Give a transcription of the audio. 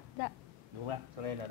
Dạ. Đúng không ạ? Cho nên là.